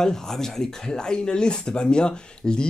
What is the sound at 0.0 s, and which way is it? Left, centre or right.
Speech, centre.